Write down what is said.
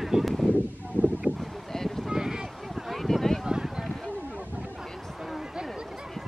To go to Ederston on Friday night. Good.